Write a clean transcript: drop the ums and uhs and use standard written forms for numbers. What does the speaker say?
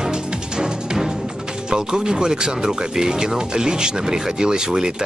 Полковнику Александру Копейкину лично приходилось вылетать.